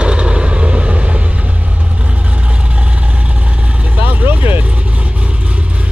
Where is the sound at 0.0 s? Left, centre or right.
Centre.